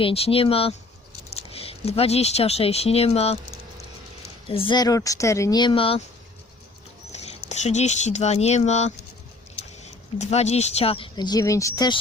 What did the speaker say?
Nie ma, 26 nie ma, 04 nie ma, 32 nie ma, 29 też.